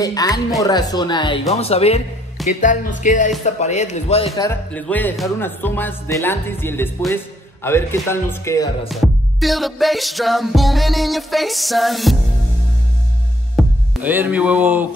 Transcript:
Ánimo, razona. Y vamos a ver qué tal nos queda esta pared. Les voy a dejar unas tomas del antes y el después. A ver qué tal nos queda, raza. Feel the bass drum booming in your face, son. A ver, mi huevo,